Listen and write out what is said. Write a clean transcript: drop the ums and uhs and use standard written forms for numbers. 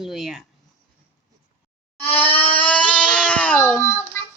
เลยอ่ะ ว้าว